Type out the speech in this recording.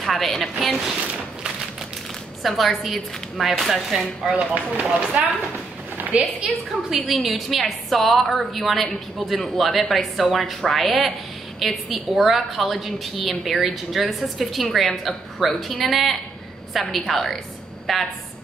Have it in a pinch. Sunflower seeds, my obsession. Arlo also loves them. This is completely new to me. I saw a review on it and people didn't love it, but I still want to try it. It's the Aura Collagen Tea and Berry Ginger. This has 15 grams of protein in it, 70 calories. That's